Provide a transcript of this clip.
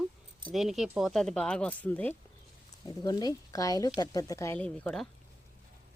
దీనికి పూత అది బాగా వస్తుంది. ఇదిగోండి కాయలు, పెద్ద పెద్ద కాయలు ఇవి కూడా.